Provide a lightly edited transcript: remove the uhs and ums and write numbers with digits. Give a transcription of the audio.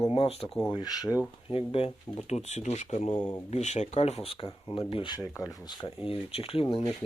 Мав з такого і шив, якби, бо тут сідушка, ну, більша як альфовська, вона більша як альфовська, і чехлів на них.